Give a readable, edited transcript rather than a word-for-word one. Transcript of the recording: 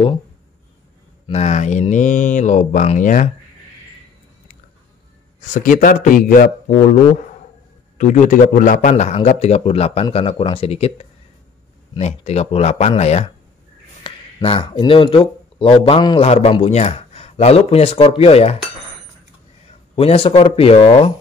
Nah, ini lubangnya sekitar 37 38 lah, anggap 38 karena kurang sedikit. Nih, 38 lah ya. Nah, ini untuk lubang lahar bambunya. Lalu punya Scorpio ya. Punya Scorpio.